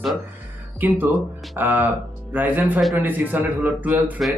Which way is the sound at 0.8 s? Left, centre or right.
Right.